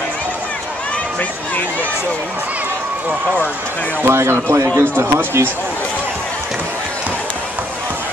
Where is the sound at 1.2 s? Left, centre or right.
Left.